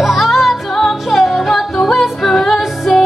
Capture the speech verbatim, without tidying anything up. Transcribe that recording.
I don't care what the whisperers say.